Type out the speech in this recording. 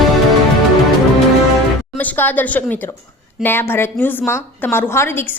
નમસ્કાર દર્શક મિત્રો, નયા ભારત ન્યૂઝમાં તમારું હાર્દિક.